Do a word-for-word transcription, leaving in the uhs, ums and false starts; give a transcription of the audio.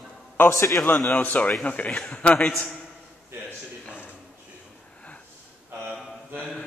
Oh, City of London. Oh, sorry. Okay. Right. Yeah, City of London shield. Um, then.